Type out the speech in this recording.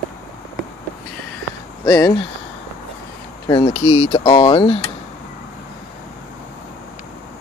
Then turn the key to on.